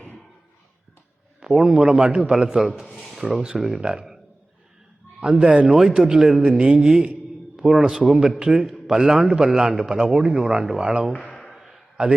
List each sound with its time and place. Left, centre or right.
1.6 s a man's voice: centre
5.2 s speech: right
5.5 s a man's voice: centre
7.6 s a man's voice: centre
11.4 s a sound: centre
12.0 s speech: centre